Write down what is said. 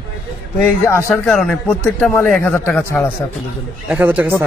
তো এই যে আসার কারণে প্রত্যেকটা মালে 1000 টাকা ছাড় আছে আপনাদের জন্য। 1000 টাকা।